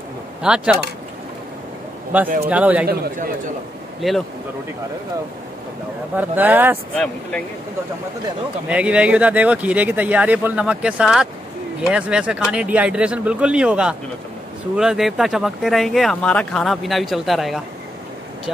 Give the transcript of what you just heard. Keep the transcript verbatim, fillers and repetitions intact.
हाँ चलो बस ज़्यादा हो जाएगी तो चलो चलो ले लो। रोटी खा रहे हो जबरदस्त। तो दो चम्मच तो दे दो। मैगी वैगी उधर देखो, खीरे की तैयारी फुल नमक के साथ। गैस वैस का खाने डिहाइड्रेशन बिल्कुल नहीं होगा। सूरज देवता चमकते रहेंगे, हमारा खाना पीना भी चलता रहेगा।